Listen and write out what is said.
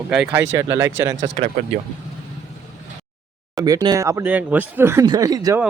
ગાય ખાય છે એટલે લાઈક, શેર અને સબસ્ક્રાઈબ કરી દો. બેટને આપણે એક વસ્તુ નહીં જવા.